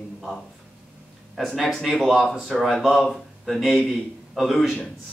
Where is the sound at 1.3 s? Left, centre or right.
Centre.